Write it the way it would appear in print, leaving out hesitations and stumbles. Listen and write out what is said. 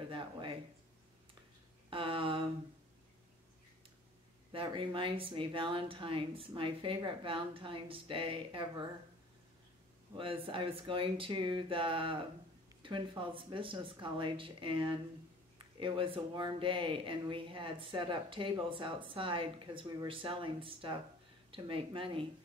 That way. That reminds me, Valentine's, my favorite Valentine's Day ever was I was going to the Twin Falls Business College, and it was a warm day, and we had set up tables outside because we were selling stuff to make money.